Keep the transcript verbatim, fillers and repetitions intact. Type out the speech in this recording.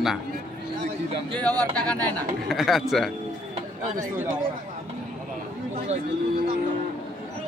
না। কেউ আবার টাকা নেয় না। আচ্ছা।